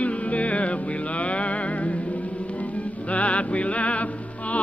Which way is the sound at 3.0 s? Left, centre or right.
Left.